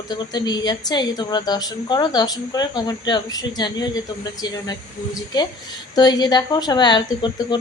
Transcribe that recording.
করতে করতে নিয়ে যাচ্ছে। এই যে তোমরা দর্শন করো, দর্শন করে কমেন্টে অবশ্যই জানিও যে তোমরা চেনো নাকি গুরুজিকে। তো এই যে দেখো সবাই আরতি করতে করতে।